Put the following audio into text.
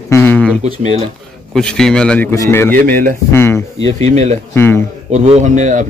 और कुछ मेल है। कुछ फीमेल है जी, कुछ मेल। ये मेल है, ये फीमेल है। और वो हमने।